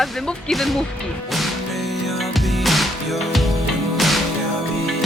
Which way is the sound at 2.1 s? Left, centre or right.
Centre.